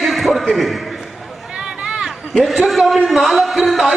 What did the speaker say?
Gift ಕೊಡ್ತೀವಿ. ಹೆಚ್ಚು ಕಮ್ಮಿ 4ರಿಂದ